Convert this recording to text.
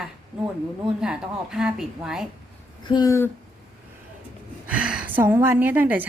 นู่นอยู่นู่นค่ะ ต้องเอาผ้าปิดไว้ คือ 2 วันนี้ตั้งแต่